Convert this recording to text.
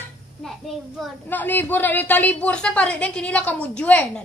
Nak libur. Nak libur, nak talibur sa paruik den kini lah ka mujua, nak